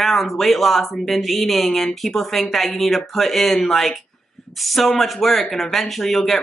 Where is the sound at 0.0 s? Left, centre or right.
Centre.